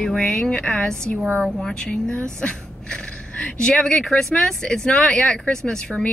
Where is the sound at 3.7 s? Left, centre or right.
Centre.